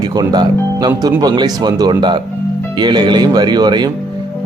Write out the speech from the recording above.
கொண்டார். நம் துன்பங்களை சுமந்து கொண்டார். ஏழைகளையும் வறியோரையும்